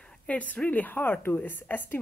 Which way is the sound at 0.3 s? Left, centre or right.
Left.